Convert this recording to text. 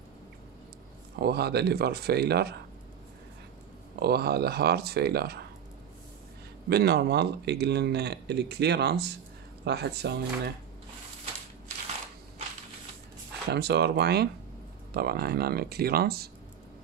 وهذا liver failure، وهذا heart failure. بال normal يقول لنا ال clearance راح تساوي لنا 45. طبعا هاي هنا ال clearance.